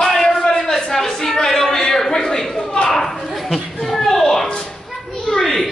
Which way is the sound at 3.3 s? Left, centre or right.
Centre.